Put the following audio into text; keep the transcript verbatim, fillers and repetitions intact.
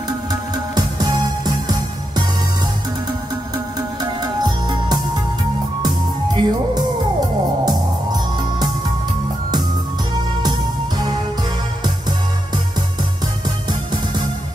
哟。